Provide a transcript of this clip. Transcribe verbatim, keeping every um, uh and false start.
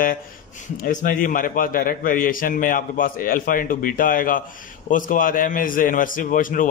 है। इसमें जी हमारे पास डायरेक्ट वेरिएशन में आपके पास alpha into beta आएगा। उसके बाद m is inversely proportional to।